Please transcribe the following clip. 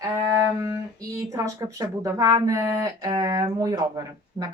i troszkę przebudowany mój rower, na